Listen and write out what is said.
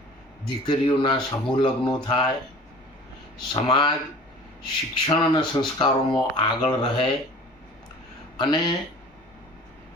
દીકરીઓના સમૂહ લગ્નો થાય, સમાજ શિક્ષણ અને સંસ્કારોમાં આગળ રહે અને.